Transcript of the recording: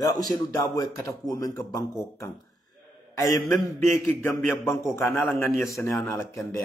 Lawyer Ousainou Darboe ye katakuwo meŋ ke bankoo kaŋ, a ye meŋ bee ke Gambia bankoo kaŋ, a niŋ a la ŋaniya seneyaa niŋ a la kendeyaa.